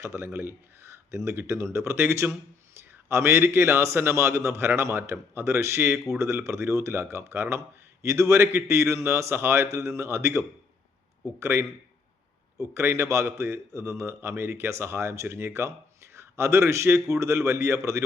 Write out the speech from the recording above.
തലങ്ങളിൽ നിന്ന് കിട്ടുന്നുണ്ട്. പ്രത്യേകിച്ചും അമേരിക്കയിൽ ആസന്നമാകുന്ന ഭരണമാറ്റം അത് റഷ്യയെ കൂടുതൽ പ്രതിരോധത്തിലാക്കാം. കാരണം ഇതുവരെ കിട്ടിയിരുന്ന സഹായത്തിൽ നിന്ന് അധികം ഉക്രൈന്റെ ഭാഗത്ത് നിന്ന് അമേരിക്ക സഹായം ചൊരിഞ്ഞേക്കാം. അത് റഷ്യയെ കൂടുതൽ വലിയ